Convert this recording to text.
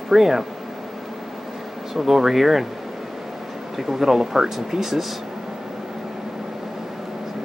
Preamp. So we'll go over here and take a look at all the parts and pieces. So